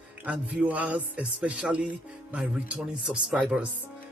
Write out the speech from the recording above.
And viewers, especially my returning subscribers.